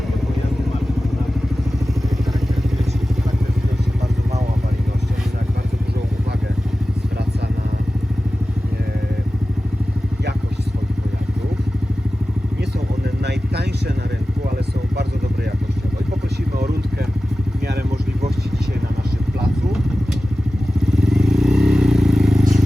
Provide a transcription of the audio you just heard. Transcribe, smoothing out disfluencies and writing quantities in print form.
Pojazdy marki Znak charakteryzują się bardzo małą awaryjnością. Znak bardzo dużą uwagę zwraca na jakość swoich pojazdów. Nie są one najtańsze na rynku, ale są bardzo dobre jakościowo. I poprosimy o rundkę w miarę możliwości dzisiaj na naszym placu.